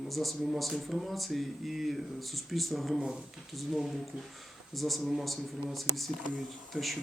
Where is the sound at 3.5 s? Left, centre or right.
Centre.